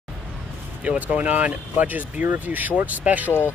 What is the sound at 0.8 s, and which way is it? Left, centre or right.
Speech, right.